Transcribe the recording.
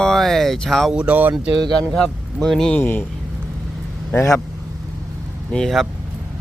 ยชาวอุดรเจอกันครับ มือนี่ นะครับ นี่ครับ